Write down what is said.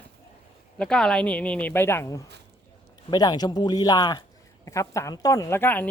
แล้วก็อะไรนี่นี่นี่ใบด่างชมพูลีลานะครับ3ต้นแล้วก็อัน